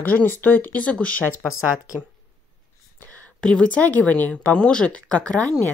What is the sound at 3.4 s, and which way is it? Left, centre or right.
Speech, centre.